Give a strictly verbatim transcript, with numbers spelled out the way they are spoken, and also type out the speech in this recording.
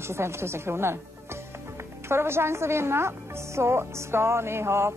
tjugofemtusen kronor. För att få chans att vinna så ska ni ha